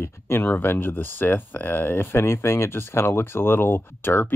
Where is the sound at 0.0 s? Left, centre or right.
Left.